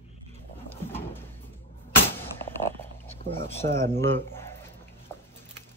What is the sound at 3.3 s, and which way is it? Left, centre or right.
Speech, centre.